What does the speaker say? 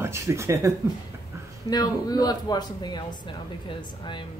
Watch it again. No, we will have to watch something else now because I'm.